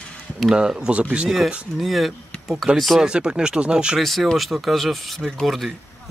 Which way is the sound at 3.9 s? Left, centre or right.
Centre.